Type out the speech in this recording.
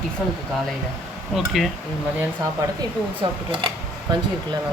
டிஃபனுக்கு காலையில். ஓகே. இது மதியானம் சாப்பாடுக்கு இப்போ ஊற்றி சாப்பிட்டுக்கலாம். கஞ்சி இருக்குல்ல.